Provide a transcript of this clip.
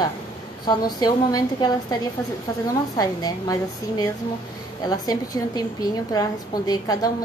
Só no seu momento que ela estaria fazendo massagem, né? Mas assim mesmo, ela sempre tira um tempinho pra responder cada uma.